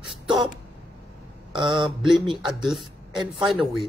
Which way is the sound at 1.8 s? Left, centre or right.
Centre.